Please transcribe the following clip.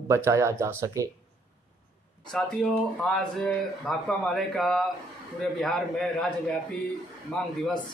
बचाया जा सके। साथियों, आज भाकपा माले का पूरे बिहार में राज्यव्यापी मांग दिवस।